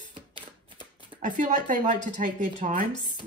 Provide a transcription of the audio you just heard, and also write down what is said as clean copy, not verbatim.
I feel like they like to take their times.